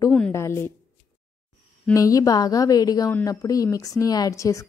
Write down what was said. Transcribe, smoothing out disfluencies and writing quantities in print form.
ఉండాలి. నెయ్యి బాగా వేడిగా ఉన్నప్పుడు ఈ మిక్స్ని యాడ్ చేసుకు.